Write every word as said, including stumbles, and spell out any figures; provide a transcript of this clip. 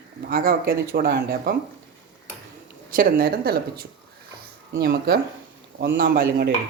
അകമൊക്കെ ഒന്ന് ചൂടാകണ്ടേ, അപ്പം ഇച്ചിരി നേരം തിളപ്പിച്ചു. ഇനി നമുക്ക് ഒന്നാം പാലും കൂടെ ഒഴിക്കാം.